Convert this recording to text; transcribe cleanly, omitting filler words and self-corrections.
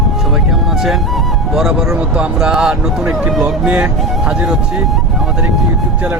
সবাই কেমন আছেন? বরাবরের মতো আমরা নতুন একটি ব্লগ নিয়ে হাজির হচ্ছি। আমাদের একটি ইউটিউব চ্যানেল।